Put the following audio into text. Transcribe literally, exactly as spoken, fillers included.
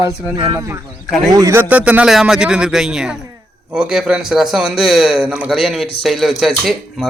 ஓ, இதைத்தான் தன்னால ஏமாத்திட்டு இருந்திருக்காங்க. ஓகே ஃப்ரெண்ட்ஸ், ரசம் வந்து நம்ம கல்யாண வீட்டு ஸ்டைலில் வச்சாச்சு.